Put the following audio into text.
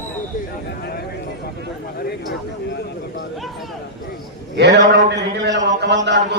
ఏడవ రౌండ్ 2100 అడుగులు.